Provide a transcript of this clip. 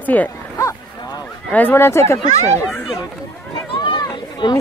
See it. I just want to take a picture of it. Let me.